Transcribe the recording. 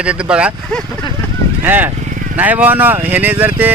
बघा. हा नाही भावानो, ह्याने जर ते.